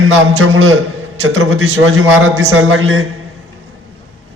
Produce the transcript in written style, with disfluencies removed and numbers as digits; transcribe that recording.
आमच्यामुळं छत्रपती शिवाजी महाराज दिसायला लागले.